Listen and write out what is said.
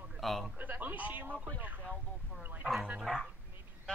Oh. Let me see him real quick. No.